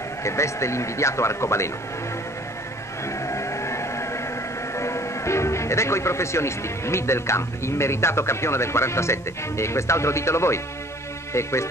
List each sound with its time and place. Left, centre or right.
0.2 s a man's voice: left
3.1 s music: left
4.7 s a man's voice: left